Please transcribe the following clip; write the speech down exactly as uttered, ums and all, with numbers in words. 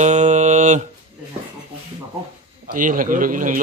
Ý là ý là.